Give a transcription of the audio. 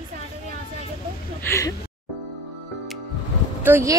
तो ये।